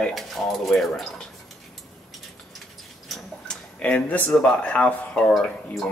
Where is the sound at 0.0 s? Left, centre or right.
Centre.